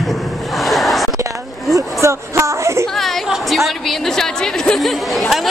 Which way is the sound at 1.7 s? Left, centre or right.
Right.